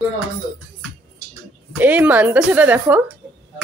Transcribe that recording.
এই মান্তাসাটা দেখো।